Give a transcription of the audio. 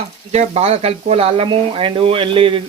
మంచిగా బాగా కలుపుకోవాలి అల్లము అండ్.